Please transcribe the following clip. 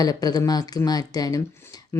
ഫലപ്രദമാക്കി മാറ്റാനും.